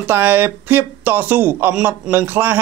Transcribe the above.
តែភាពតស៊ូអំណត់និងក្លា។